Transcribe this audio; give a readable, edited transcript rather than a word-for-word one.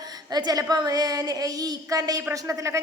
ചിലപ്പം ഈ ഇക്കാന്റെ ഈ പ്രശ്നത്തിലൊക്കെ.